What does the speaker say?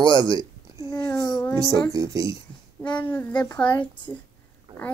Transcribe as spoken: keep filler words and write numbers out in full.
Was it? No. You're so goofy. None of the parts.